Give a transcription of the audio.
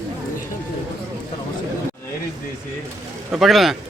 పక్కన.